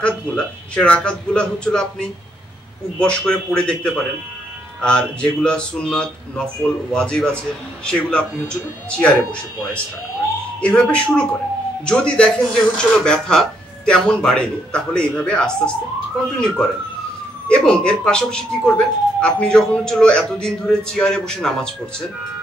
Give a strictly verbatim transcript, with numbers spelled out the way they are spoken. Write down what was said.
রাকাতগুলা, সে রাকাতগুলা হচ্ছিল আপনি উঠবস করে পড়ে দেখতে পারেন। আর যেগুলা সুন্নাত, নফল, ওয়াজিব আছে সেগুলো আপনি হচ্ছিল চেয়ারে বসে পড়া স্টার্ট করেন। এভাবে শুরু করেন। যদি দেখেন যে হচ্ছিল ব্যথা তেমন বাড়েনি, তাহলে এইভাবে আস্তে আস্তে কন্টিনিউ করেন। এবং এর পাশাপাশি কি করবেন, আপনি যখন হচ্ছিল এতদিন ধরে চেয়ারে বসে নামাজ পড়ছেন,